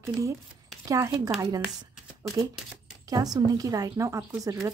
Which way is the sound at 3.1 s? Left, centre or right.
Right.